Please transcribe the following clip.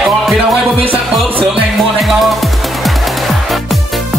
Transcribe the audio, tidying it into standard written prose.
Còn ꞌpi ꞌnọng ơi, báu ꞌmí sắc bớp sướng ꞌhêng ꞌmuôn ꞌhêng lo.